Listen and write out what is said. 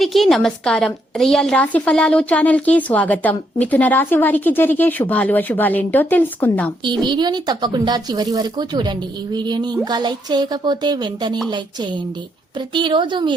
అందరికీ నమస్కారం. రియల్ రాశి ఫలాలు ఛానల్ కి స్వాగతం. మిథున రాశి వారికి జరిగే శుభాలు అశుభాలేంటో తెలుసుకుందాం. ఈ వీడియోని తప్పకుండా చివరి వరకు చూడండి. ఈ వీడియోని ఇంకా లైక్ చేయకపోతే వెంటనే లైక్ చేయండి. ప్రతిరోజు మీ